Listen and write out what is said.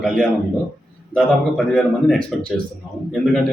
కళ్యాణంలో దాదాపుగా 10,000 మందిని ఎక్స్పెక్ట్ చేస్తున్నాము. ఎందుకంటే